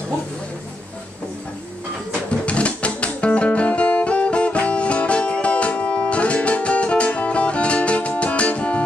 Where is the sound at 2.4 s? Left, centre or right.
Left.